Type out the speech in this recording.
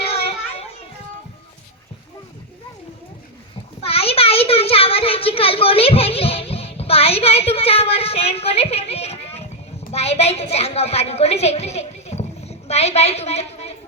बाई बाई, तुमच्यावर हे चिखल कोणी फेकले? बाई बाई, तुमच्यावर शेण कोणी फेकले? बाई बाई, तुमच्या अंगावर पाणी कोणी फेकले? बाई बाई, तुमच्या.